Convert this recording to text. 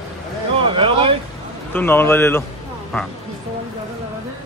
तुम नॉर्मल वाले ले लो। हाँ।